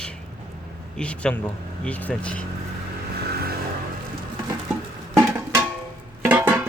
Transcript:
20 정도, 20cm.